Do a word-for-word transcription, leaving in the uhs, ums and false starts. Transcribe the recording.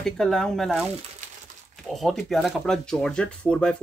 Article लाया हूँ मैं लाया हूँ बहुत ही प्यारा कपड़ा, georgette four by four.